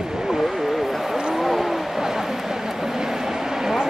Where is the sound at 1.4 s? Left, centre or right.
Centre.